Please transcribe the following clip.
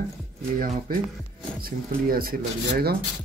ये यहाँ पे सिंपली ऐसे लग जाएगा।